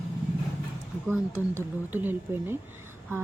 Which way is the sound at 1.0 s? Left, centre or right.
Centre.